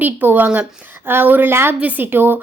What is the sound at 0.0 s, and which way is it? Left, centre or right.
A child's voice, right.